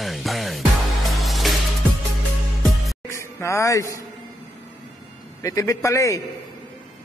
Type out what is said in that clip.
Nice. Little bit pala.